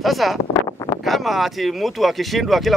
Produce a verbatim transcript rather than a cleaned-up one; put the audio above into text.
Sasa kama ati mtu akishindwa kila.